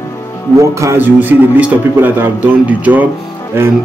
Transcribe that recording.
workers, you will see the list of people that have done the job, and